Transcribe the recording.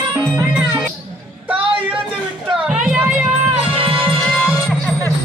தாய் இறந்து விட்டார். ஐயோ.